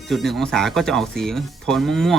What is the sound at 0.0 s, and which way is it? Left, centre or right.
Speech, centre.